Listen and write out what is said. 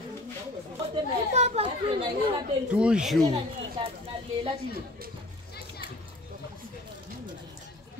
Toujours.